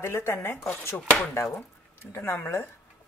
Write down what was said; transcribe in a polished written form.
അതിൽ തന്നെ കുറച്ച് ഉപ്പുണ്ടാവും. എന്നിട്ട് നമ്മൾ